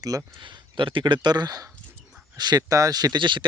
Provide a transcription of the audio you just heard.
तर तिकडे तर शेताच्या शेते.